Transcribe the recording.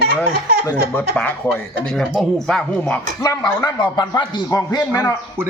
เอ้ย เลยจะเบิดปากข่อย อันนี้ก็บ่ฮู้ฟ้าฮู้หมอก นำเอา นำเอา ปันพาตีของเพลแม่เนาะ ผู้ใ